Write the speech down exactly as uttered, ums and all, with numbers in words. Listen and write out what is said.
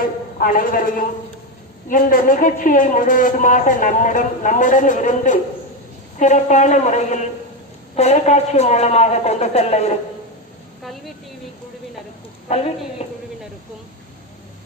அனைவரையும் இந்த நிகழ்ச்சியை முழுவதுமாக நம்முடன் நம்முடன் இருந்து சிறப்பான முறையில் தொலைக்காட்சி மூலமாக கொண்டு செல்ல இருக்கும் கல்வி டிவி குழுவினருக்கும் கல்வி டிவி குழுவினருக்கும்.